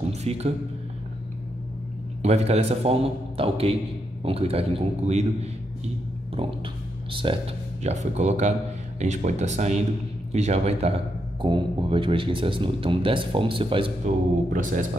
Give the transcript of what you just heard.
Como fica. Vai ficar dessa forma, tá ok. Vamos clicar aqui em concluído e pronto, certo? Já foi colocado. A gente pode estar saindo e já vai estar com o papel de parede que a gente selecionou. Então, dessa forma você faz o processo.